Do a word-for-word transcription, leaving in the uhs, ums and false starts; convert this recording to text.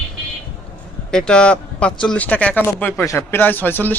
এটা পাঁচচল্লিশ টাকা একানব্বই পয়সা, প্রায় ছয়চল্লিশ।